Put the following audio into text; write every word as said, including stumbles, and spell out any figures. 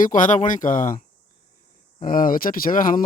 있고 하다 보니까 어, 어차피 제가 하는.